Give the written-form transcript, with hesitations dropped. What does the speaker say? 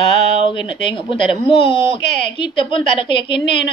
Ore nok tengok pun takdok mood ke. Kito pun takdok keyakine nok.